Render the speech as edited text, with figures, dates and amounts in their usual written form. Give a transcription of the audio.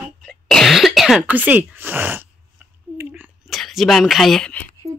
ଖୁସି? ଚାଲ ଯିବା ଆମେ ଖାଇବା ଏବେ।